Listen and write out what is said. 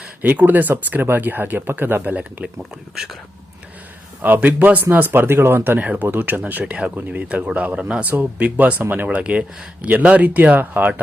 ಈ ಕೂಡಲೇ ಸಬ್ಸ್ಕ್ರೈಬ್ ಆಗಿ, ಹಾಗೆ ಪಕ್ಕದ bell icon click ಮಾಡ್ಕೊಳ್ಳಿ. ವೀಕ್ಷಕರ, ಬಿಗ್ ಬಾಸ್ನ ಸ್ಪರ್ಧಿಗಳು ಅಂತಾನೆ ಹೇಳ್ಬೋದು ಚಂದನ್ ಶೆಟ್ಟಿ ಹಾಗೂ ನಿವೇದಿತಾ ಗೌಡ ಅವರನ್ನ. So big boss ಮನೆ ಒಳಗೆ ಎಲ್ಲಾ ರೀತಿಯ ಆಟ.